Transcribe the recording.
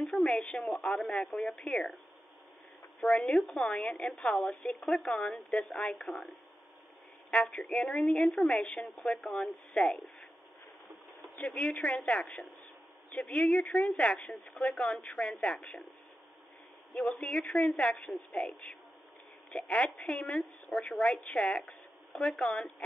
Information will automatically appear. For a new client and policy, click on this icon. After entering the information, click on Save. To view transactions. To view your transactions, click on Transactions. You will see your transactions page. To add payments or to write checks, click on